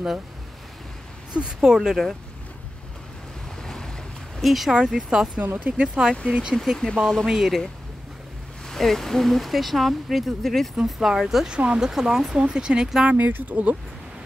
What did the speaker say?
Su sporları, e-şarj istasyonu, tekne sahipleri için tekne bağlama yeri. Evet, bu muhteşem residence'larda şu anda kalan son seçenekler mevcut olup.